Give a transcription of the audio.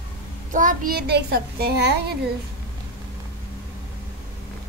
तो आप ये देख सकते हैं ये।